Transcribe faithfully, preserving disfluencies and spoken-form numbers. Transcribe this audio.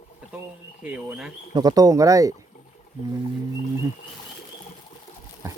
กระโต้งเขียวนะ นกกระโต้งก็ได้อืมไป